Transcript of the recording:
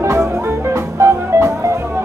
(no speech)